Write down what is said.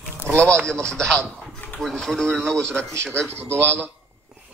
Mar labaad iyo mar saddexaadna waa idin soo dhaweyn annagoo saraakiisha qaybta toddobaada.